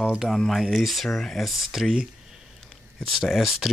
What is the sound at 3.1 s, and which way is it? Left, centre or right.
Speech, centre.